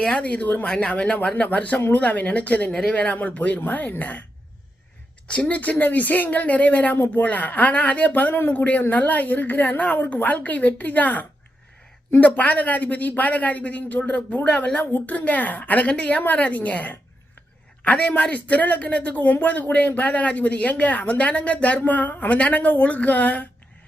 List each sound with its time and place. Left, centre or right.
0.0 s speech: left
5.3 s speech: left
19.2 s speech: left